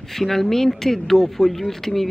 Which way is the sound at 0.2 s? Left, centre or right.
Centre.